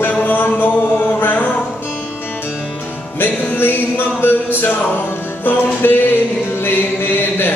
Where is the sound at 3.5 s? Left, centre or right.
Left.